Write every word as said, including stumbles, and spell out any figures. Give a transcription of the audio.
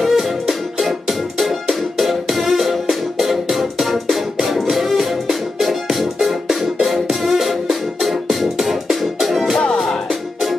Five.